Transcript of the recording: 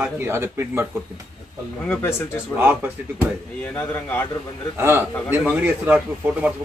ಹಾಕಿ ಅದೇ ಪ್ರಿಂಟ್ ಮಾಡ್ಕೊಡ್ತೀನಿ. ಹಂಗ ಫೆಸಿಲಿಟೀಸ್? ಆ ಫೆಸಿಲಿಟಿ ಕೂಡ ಇದೆ. ಏನಾದ್ರೂ ಹಂಗ ಆರ್ಡರ್ ಬಂದ್ರೆ? ನಿಮ್ಮ ಅಂಗಡಿ ಹೆಸರು ಹಾಕಿ ಫೋಟೋ ಮಾಡಿಸ್ಬೇಕು.